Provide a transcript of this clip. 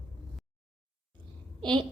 A.